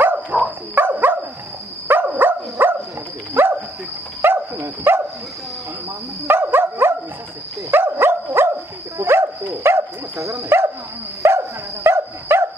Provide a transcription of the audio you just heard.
真ん中を見させて、でこっちだと今下がらない。